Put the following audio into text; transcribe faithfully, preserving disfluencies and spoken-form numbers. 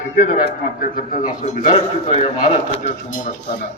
ठेकेदार आत्महत्या करतात, असं विदारक चित्र या महाराष्ट्राच्या समोर असताना.